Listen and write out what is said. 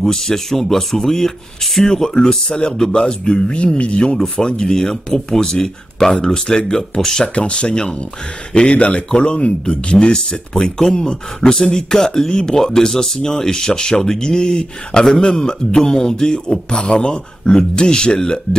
Négociation doit s'ouvrir sur le salaire de base de 8 millions de francs guinéens proposé par le SLEG pour chaque enseignant. Et dans les colonnes de Guinée7.com, le syndicat libre des enseignants et chercheurs de Guinée avait même demandé auparavant le dégel des